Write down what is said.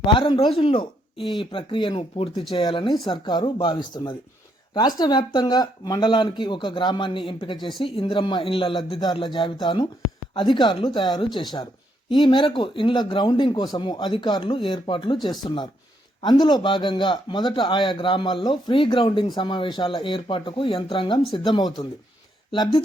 వారం రోజుల్లో ఈ ప్రక్రియను పూర్తి చేయాలని సర్కారు భావిస్తున్నది. రాష్ట్ర వ్యాప్తంగా మండలానికి ఒక గ్రామాన్ని ఎంపిక చేసి ఇందిరమ్మ ఇండ్ల లబ్ధిదారుల జాబితాను అధికారులు తయారు చేశారు. ఈ మేరకు ఇండ్ల గ్రౌండింగ్ కోసము అధికారులు ఏర్పాట్లు చేస్తున్నారు. అందులో భాగంగా మొదట ఆయా గ్రామాల్లో ఫ్రీ గ్రౌండింగ్ సమావేశాల ఏర్పాటుకు యంత్రాంగం సిద్ధమవుతుంది. లబ్ధి.